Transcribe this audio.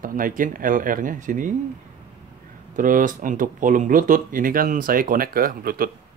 Tak naikin LR-nya sini. Terus untuk volume Bluetooth, ini kan saya connect ke Bluetooth.